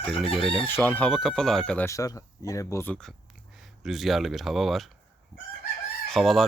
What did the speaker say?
Görelim. Şu an hava kapalı arkadaşlar. Yine bozuk, rüzgarlı bir hava var. Havalar